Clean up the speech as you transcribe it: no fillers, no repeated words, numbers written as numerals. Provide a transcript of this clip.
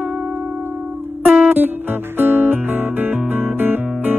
(no speech)